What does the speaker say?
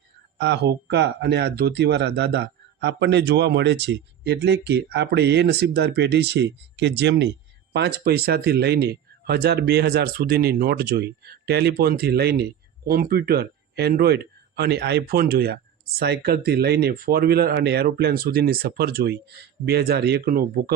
આ હોક્કા અને આ ધોતીવાળા દાદા આપણને જોવા મળે છે, એટલે કે આપણે એ નસીબદાર પેઢી છે કે જેમની 5 પૈસાથી લઈને 1000, 2000 સુધીની નોટ જોઈ, ટેલિફોનથી લઈને કોમ્પ્યુટર, એન્ડ્રોઈડ અને આઈફોન જોયા, સાયકલથી લઈને ફોર વ્હીલર અને એરોપ્લેન સુધીની સફર જોઈ. 2001નો ભૂકંપ.